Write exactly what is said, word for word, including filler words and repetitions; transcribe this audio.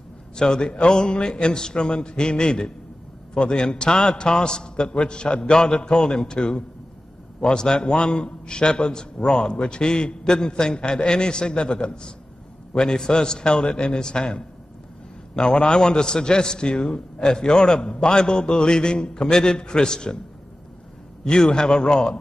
So the only instrument he needed for the entire task that which God had called him to was that one shepherd's rod, which he didn't think had any significance when he first held it in his hand. Now, what I want to suggest to you, if you're a Bible-believing, committed Christian, you have a rod.